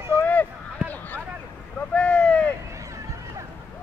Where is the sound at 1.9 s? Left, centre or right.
Centre.